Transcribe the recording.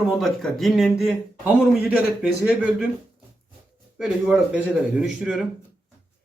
10 dakika dinlendi. Hamurumu 7 adet bezeye böldüm. Böyle yuvarlak bezelere dönüştürüyorum.